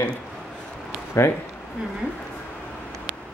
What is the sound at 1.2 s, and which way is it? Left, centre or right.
Speech, left.